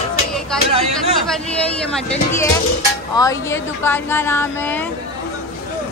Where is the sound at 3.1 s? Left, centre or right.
Centre.